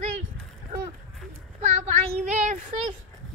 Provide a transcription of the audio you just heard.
Fish. Papa, fish.